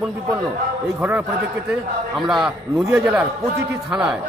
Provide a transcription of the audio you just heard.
বিপন্ন। এই ঘটনার পরিপ্রেক্ষিতে আমরা নদিয়া জেলার প্রতিটি থানায়।